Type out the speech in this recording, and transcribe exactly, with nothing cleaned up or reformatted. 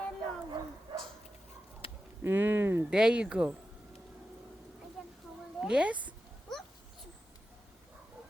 Mm, there you go. I can hold it. Yes.